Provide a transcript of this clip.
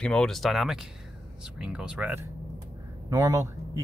Mode is dynamic, screen goes red. Normal,